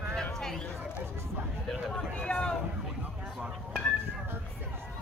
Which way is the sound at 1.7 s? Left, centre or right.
Centre.